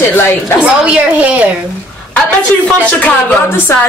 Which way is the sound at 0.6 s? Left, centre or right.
Centre.